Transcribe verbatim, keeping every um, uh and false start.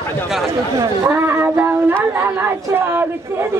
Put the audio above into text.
Adowna lama joogtid.